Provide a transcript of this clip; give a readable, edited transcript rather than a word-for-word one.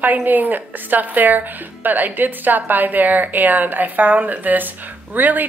Finding stuff there, but I did stop by there and I found this really